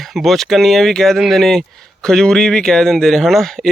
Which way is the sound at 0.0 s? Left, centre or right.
Centre.